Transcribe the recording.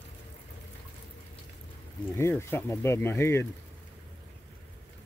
I hear something above my head.